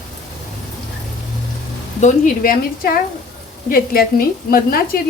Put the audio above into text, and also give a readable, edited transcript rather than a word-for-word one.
2 हिरव्या मिरच्या घेतल्यात मी, मधना.